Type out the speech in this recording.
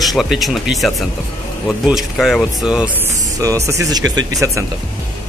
Шла печена 50 центов. Вот булочка такая вот с сосисочкой стоит 50 центов.